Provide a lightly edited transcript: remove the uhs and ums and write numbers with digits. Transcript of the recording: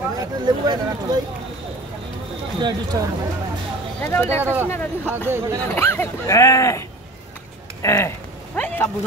লেবু ভাই।